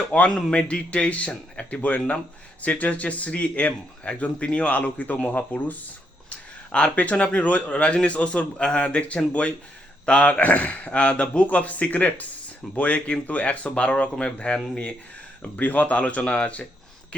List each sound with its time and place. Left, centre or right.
0.1 s speech: left
6.7 s speech: left
15.4 s speech: left